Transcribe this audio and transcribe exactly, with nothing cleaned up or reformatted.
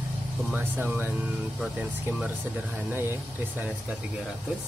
Pemasangan protein skimmer sederhana ya, Tristan S K tiga ratus.